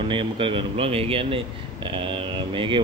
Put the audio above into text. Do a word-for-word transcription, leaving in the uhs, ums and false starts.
එකම කරගන්න පුළුවන්. ඒ කියන්නේ මේකේ.